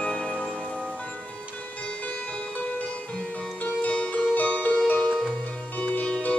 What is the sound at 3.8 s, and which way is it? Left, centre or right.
Music, left.